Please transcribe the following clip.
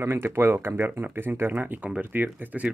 Solamente puedo cambiar una pieza interna y convertir este círculo.